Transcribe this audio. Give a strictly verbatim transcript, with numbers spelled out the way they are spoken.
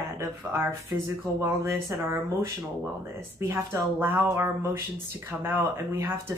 Of our physical wellness and our emotional wellness. We have to allow our emotions to come out, and we have to